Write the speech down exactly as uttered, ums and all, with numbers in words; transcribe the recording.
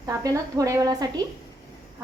तर आपल्याला थोड्या वेळासाठी.